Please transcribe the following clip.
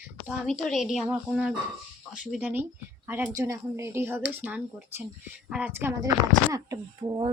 তো আমি তো রেডি, আমার কোনো আর অসুবিধা নেই। আর একজন এখন রেডি হবে, স্নান করছেন। আর আজকে আমাদের গাছে না একটা বড়।